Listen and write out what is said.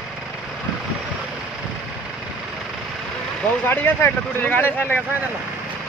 भाऊ, गाडी या साईडला थोडी, गाड्या साईडला का सांगा त्यांना.